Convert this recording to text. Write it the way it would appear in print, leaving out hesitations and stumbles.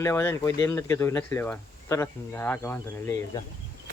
લેવા જાય ને કોઈ દેમ નથી કીધું કે નથી લેવાનું, તરત હા કે વાંધો નહીં, લઈએ જા.